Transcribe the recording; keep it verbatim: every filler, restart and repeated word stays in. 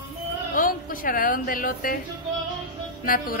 Un cucharadón de elote natural.